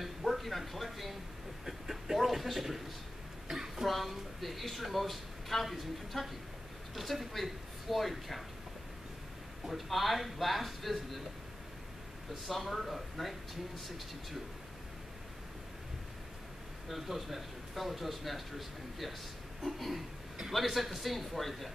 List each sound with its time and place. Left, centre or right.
0.0 s a sound: centre
1.7 s speech: centre
3.4 s a sound: centre
3.8 s speech: centre
9.7 s speech: centre
12.4 s speech: centre
16.9 s speech: centre